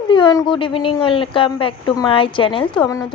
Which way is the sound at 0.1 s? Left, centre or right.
Centre.